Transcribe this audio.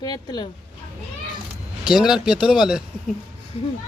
পেতলো। কেংড়ার পেতল বলে।